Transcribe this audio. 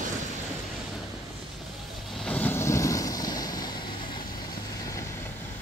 (no speech)